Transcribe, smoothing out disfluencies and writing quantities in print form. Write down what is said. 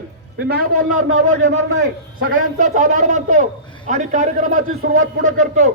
मी नाही बोलणार, नावं घेणार नाही, सगळ्यांचाच आभार मानतो आणि कार्यक्रमाची सुरुवात पुढे करतो.